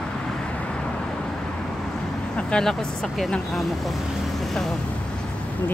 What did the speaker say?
Akala ko sasakyan ng amo ko. Ito oh. Hindi.